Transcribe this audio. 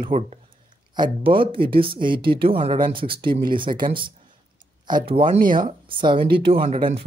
At birth it is 80 to 160 milliseconds. At 1 year 70 to 150.